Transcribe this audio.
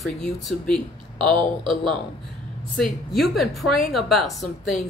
For you to be all alone. See, you've been praying about some things.